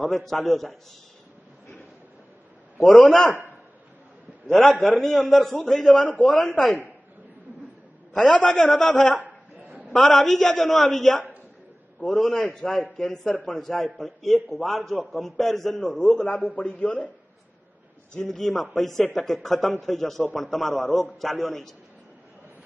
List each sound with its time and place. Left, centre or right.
0.0 s a man's voice: centre
4.5 s a man's voice: centre
6.0 s a man's voice: left
8.1 s a man's voice: centre
16.2 s a man's voice: left
18.3 s a man's voice: centre